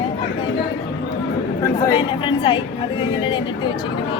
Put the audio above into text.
ഫ്രണ്ട്സായി. അത് കഴിഞ്ഞിട്ട് എന്റെ അടുത്ത് ചോദിച്ചു ഇങ്ങനെ.